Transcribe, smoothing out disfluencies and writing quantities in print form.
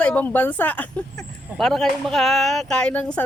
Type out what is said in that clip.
Ibang bansa. Para kayo makakain ng